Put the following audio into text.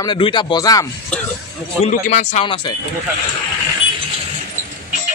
মানে দুইটা বজাম, কোনটো কিমান চাউণ্ড আছে।